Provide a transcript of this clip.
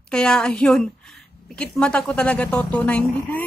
Kaya ayun, pikit mata ko talaga to 299.